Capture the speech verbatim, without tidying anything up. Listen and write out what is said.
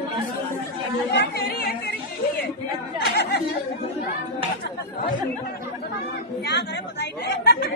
क्या करे पता ही नहीं।